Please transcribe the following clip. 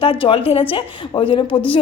জল ঢেলেছে, ওই জন্য প্রতিশোধ।